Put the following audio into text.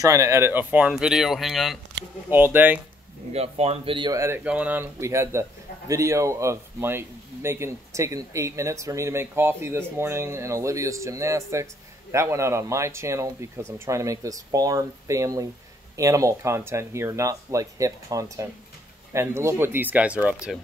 Trying to edit a farm video, hang on, all day. We got farm video edit going on. We had the video of my taking 8 minutes for me to make coffee this morning and Olivia's gymnastics. That went out on my channel because I'm trying to make this farm family animal content here, not like hip content. And look what these guys are up to.